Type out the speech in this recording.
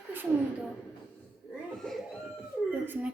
Kuşu muydu o? Yok, sinek.